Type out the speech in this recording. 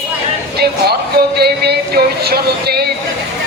যে ভর্গ দেবে ঐশ্বর দেব।